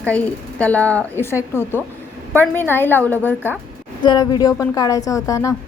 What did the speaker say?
काही त्याला इफेक्ट होतो, पण मी नाही लावलं बरं का, जरा व्हिडिओ पण काढायचा होता ना.